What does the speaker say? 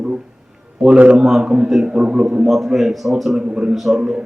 పోలేరమ్మ, అంకమ్మ తల్లి కొలుపులప్పుడు మాత్రమే సంవత్సరానికి ఒక 2 సార్లు.